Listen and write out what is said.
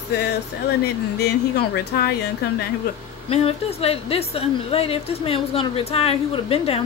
Selling it, and then he gonna retire and come down here. Ma'am, if this lady, if this man was gonna retire, he would have been down.